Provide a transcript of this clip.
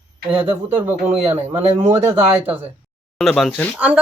হেতে পুতের বউ কোনো ইয়া নাই, মানে মুহতে যা আইতাছে। বানছেন। আমরা।